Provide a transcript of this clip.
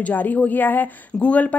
जारी हो गया है। गूगल पर।